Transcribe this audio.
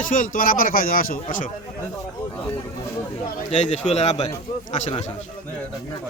সোহেল, তোমার আব্বারে খাওয়া দাও, আসো আসো। এই যে সোহেলের আব্বা, আসেন আসেন আসেন।